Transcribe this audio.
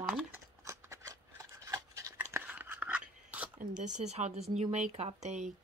And this is how this new makeup they